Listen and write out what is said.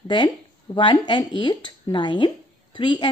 Then 1 and 8, 9, 3 and